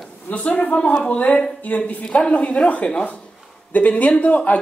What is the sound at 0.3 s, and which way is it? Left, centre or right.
A woman's voice, left.